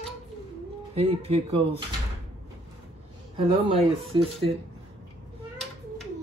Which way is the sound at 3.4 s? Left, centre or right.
Centre.